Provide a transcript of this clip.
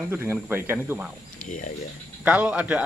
Itu dengan kebaikan itu mau. Iya. Kalau ada